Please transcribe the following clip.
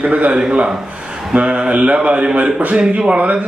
കാര്യങ്ങളാണ് എല്ലാ ഭാര്യമാരും. പക്ഷെ എനിക്ക് വളരെയധികം